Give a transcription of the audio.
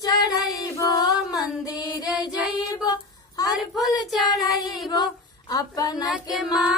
चढ़ैबो मंदिर जइबो हर फूल चढ़ैबो अपना के।